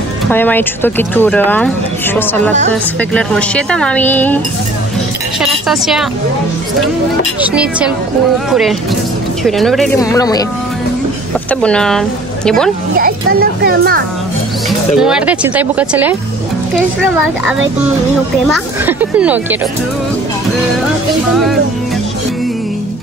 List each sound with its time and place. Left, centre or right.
0.3 s a woman's voice: centre
5.4 s a woman's voice: centre
7.4 s a woman's voice: centre
9.9 s speech: centre
11.6 s a woman's voice: centre
12.9 s speech: right
15.0 s a woman's voice: centre
18.5 s a woman's voice: centre